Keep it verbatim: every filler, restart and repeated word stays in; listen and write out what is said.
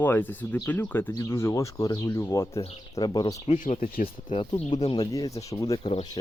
Сюди пилюка, і тоді дуже важко регулювати. Треба розкручувати, чистити. А тут будемо надіятися, що буде краще.